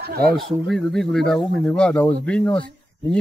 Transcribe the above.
Ali su vidjeli da u meni vlada ozbiljnost.